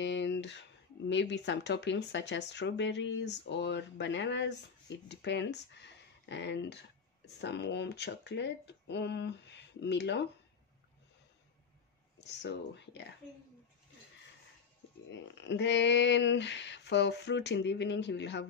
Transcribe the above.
And maybe some toppings such as strawberries or bananas, it depends, and some warm chocolate, warm Milo. So yeah. Then for fruit in the evening, he will have